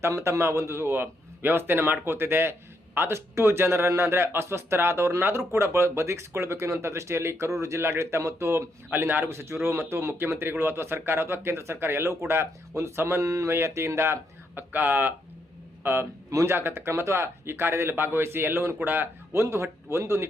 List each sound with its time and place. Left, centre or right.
0.0 s speech: right
14.7 s speech: right
16.3 s speech: right
16.6 s speech: right